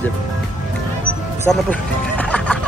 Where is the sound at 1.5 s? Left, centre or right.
Centre.